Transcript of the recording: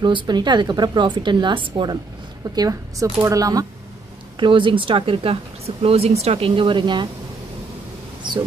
Close பண்ணிவிட்டு அதுக்கப்புறம் profit and loss போடணும். ஓகேவா? ஸோ போடலாமா? க்ளோசிங் ஸ்டாக் இருக்கா? So closing stock எங்கே வருங்க? ஸோ